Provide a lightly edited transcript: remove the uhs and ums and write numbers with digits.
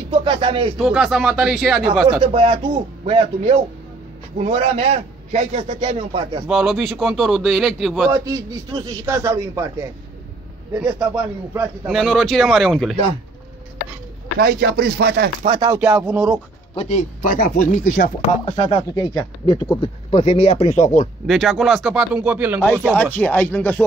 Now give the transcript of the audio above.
Tot casa mea este. Tot casa matale și ea devastată. Acolo stă băiatul meu și cu nora mea și aici stăteam eu în partea asta. V-a lovit și contorul de electric, văd. Tot e distrusă și casa lui în partea aia. Vedeți tavanul, e umflat tavanul. Nenorocire mare, unchiule. Da. Și aici a prins fata, uite, a avut noroc, că fata a fost mică și s-a dat, uite aici, bietul copil, pe femeie a prins-o acolo. Deci acolo a scăpat un copil lângă o sobă. Aici, lângă sobă.